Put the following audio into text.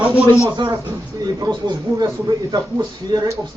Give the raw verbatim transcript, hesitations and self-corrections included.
Говоримо зараз і про службові особи, і таку сфери.